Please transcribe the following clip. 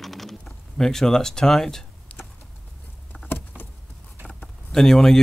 Make sure that's tight. Then you want to